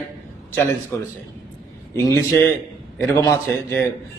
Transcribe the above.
Challenge করেছে। ইংলিশে এরকম আছে যে